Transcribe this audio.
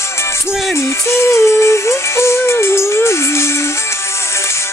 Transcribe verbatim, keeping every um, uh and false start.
twenty-two.